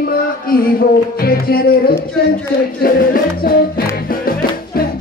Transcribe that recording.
Ivo.